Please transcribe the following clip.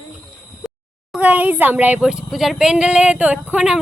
Guys, আমরা এই পড়ছি পূজার প্যান্ডেলে। তো এখন।